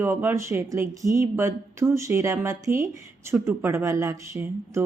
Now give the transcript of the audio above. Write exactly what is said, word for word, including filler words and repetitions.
ઓગળશે એટલે ઘી બધું શીરામાંથી છૂટું પડવા લાગશે. તો.